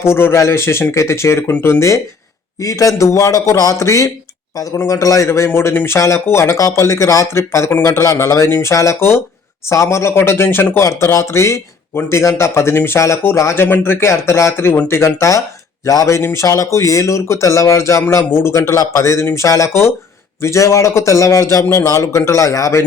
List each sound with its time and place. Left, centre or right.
0.0 s a man's voice: left
5.5 s speech: left
10.8 s speech: left